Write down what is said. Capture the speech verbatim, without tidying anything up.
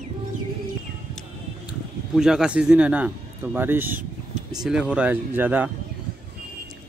पूजा का सीजन है ना, तो बारिश इसलिए हो रहा है ज़्यादा।